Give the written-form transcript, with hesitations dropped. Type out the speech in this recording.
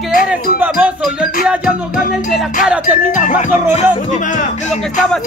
Que eres un baboso y hoy día ya no gana el de la cara, terminas más horroroso de lo que estabas.